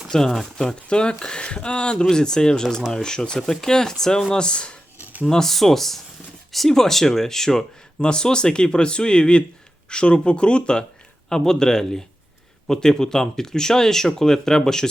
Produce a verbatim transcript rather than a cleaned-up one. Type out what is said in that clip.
Так, так, так. А, друзі, це я вже знаю, що це таке. Це у нас насос. Всі бачили, що насос, який працює від шурупокрута або дрелі. По типу там підключає, що коли треба щось.